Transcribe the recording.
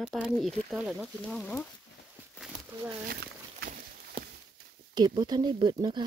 ป่านี่อีกคือเก่าแล้วเนาะพี่น้องเนาะ เพราะว่าเก็บบ่ทันได้เบิดนะคะ